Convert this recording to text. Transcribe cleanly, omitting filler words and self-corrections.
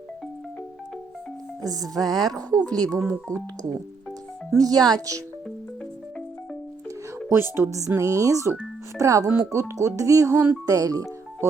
Зверху в лівому кутку м'яч. Ось тут знизу в правому кутку дві гантелі.